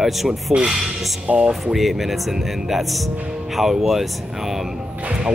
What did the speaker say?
I just went full, just all 48 minutes, and that's how it was. I